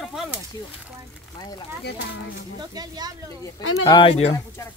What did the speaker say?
Ay, Dios.